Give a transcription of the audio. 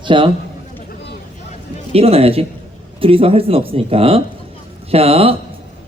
자, 일어나야지. 둘이서 할 수는 없으니까. 자.